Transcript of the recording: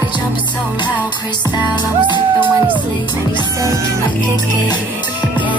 Jumping so loud, Cristal, I was sleeping when he sleep, and he said, can I kick it? Yeah.